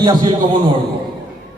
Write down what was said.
আছিল ক'ব নোৱাৰোঁ।